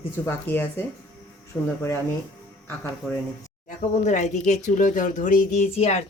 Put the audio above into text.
কিছু বাকি আছে, সুন্দর করে আমি আকার করে নিচ্ছি। দেখো বন্ধুরা, এদিকে চুলো ধরিয়ে দিয়েছি আর।